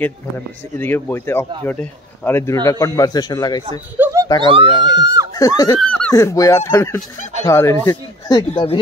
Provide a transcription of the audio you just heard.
মানে এদিকে বইতে অফ পিরিয়ডে আরে দুটোটা কনভারসেশন লাগাইছে টাকা লইয়া বইয়া। আরে।